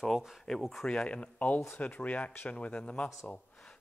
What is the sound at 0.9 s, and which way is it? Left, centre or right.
Speech, left.